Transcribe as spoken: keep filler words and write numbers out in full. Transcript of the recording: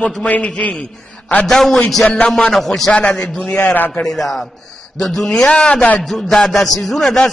مطمئن شي. ادا وایي چې الله ما نه خوشحاله دی، دنیا یې راکړې ده. د دنیا دا دا دا څیزونه دا.